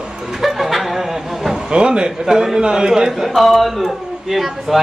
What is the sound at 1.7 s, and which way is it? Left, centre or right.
A woman's voice, right.